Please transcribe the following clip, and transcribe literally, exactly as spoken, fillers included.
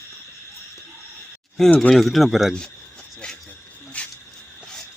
ஏ, கொஞ்சம் கிட்ட போயிடாதீங்க.